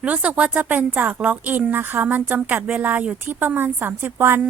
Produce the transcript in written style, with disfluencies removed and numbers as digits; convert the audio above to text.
รู้สึกว่าจะเป็นจาก login นะคะ มันจำกัดเวลาอยู่ที่ประมาณ 30 วัน